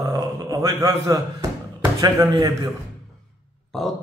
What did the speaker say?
Ovaj gazda čega nije bilo? Pa od